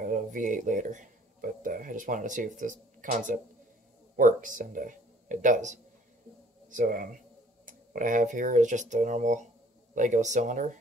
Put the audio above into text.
V8 later. But I just wanted to see if this concept works, and it does. So what I have here is just a normal Lego cylinder.